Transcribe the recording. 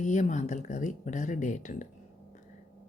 മാന്തൽ കറി ഇവിടെ റെഡി ആയിട്ടുണ്ട്.